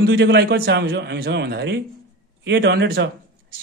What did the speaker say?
दुइटैको लागि कति छ हामीसँग भन्दाखेरि 800 छ।